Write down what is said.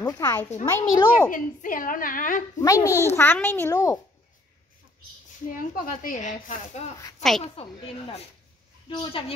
ลูกชายสิไม่มีลูก เพียนเซียนแล้วนะ ไม่มีช้างไม่มีลูก เลี้ยงปกติเลยค่ะ ก็ ใส่ ผสมดินแบบ ดูจาก